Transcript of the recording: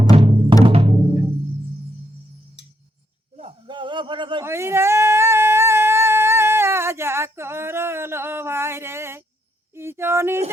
ওই রে আজা করলো ভাই রে। ইজনি।